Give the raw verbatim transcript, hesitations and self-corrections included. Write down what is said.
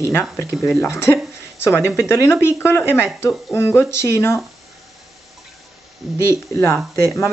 Perché beve il latte, insomma di un pentolino piccolo, e metto un goccino di latte. Ma